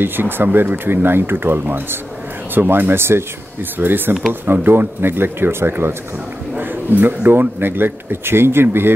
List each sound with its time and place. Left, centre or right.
0.0 s speech: right
3.7 s speech: right
6.6 s speech: right